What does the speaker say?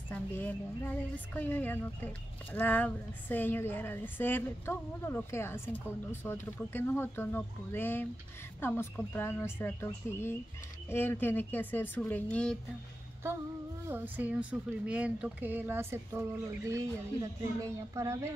También le agradezco, yo ya no tengo palabras, Señor, de agradecerle todo lo que hacen con nosotros, porque nosotros no podemos, estamos comprando nuestra tortillita, él tiene que hacer su leñita, todo así, un sufrimiento que él hace todos los días, ir a traer leña para ver.